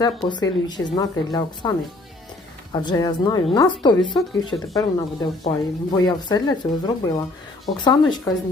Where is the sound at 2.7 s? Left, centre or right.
Centre.